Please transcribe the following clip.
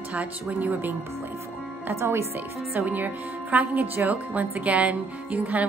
Touch when you are being playful. That's always safe. So when you're cracking a joke, once again, you can kind of